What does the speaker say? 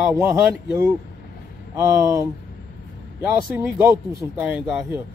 100, yo. Y'all see me go through some things out here.